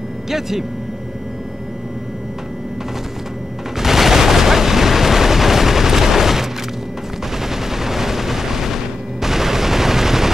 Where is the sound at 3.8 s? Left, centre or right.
Centre.